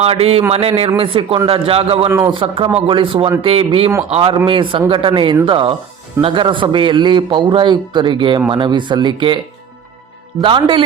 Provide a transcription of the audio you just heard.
ಮಾಡಿ ಮನೆ ನಿರ್ಮಿಸಿಕೊಂಡ ಜಾಗವನ್ನು ಸಕ್ರಮಗೊಳಿಸುವಂತೆ ಭೀಮ್ ಆರ್ಮಿ ಸಂಘಟನೆಯಿಂದ ನಗರಸಭೆಯಲ್ಲಿ ಪೌರಾಯುಕ್ತರಿಗೆ ಮನವಿ ಸಲ್ಲಿಕೆ. ದಾಂಡೇಲಿ.